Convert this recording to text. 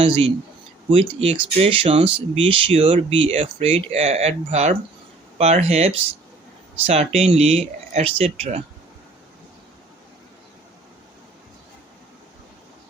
Imagine, with expressions be sure, be afraid, adverb, perhaps, certainly, etc.